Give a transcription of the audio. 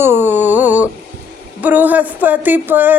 Brihaspati.